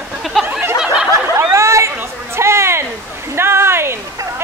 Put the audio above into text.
All right, 10, 9,